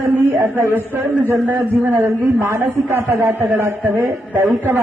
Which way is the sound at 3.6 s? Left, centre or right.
Right.